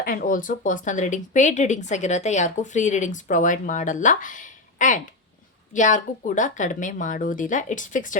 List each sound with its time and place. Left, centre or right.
0.0 s speech: left